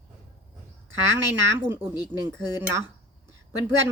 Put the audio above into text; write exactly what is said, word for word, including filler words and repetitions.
ค้างในน้ำอุ่นๆอีกหนึ่งคืนเนาะ เพื่อนๆ